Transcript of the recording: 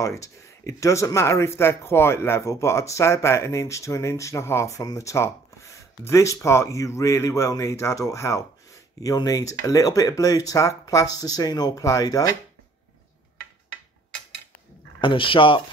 It doesn't matter if they're quite level, but I'd say about an inch to an inch and a half from the top. This part you really will need adult help. You'll need a little bit of blue tack, plasticine or Play-Doh, and a sharp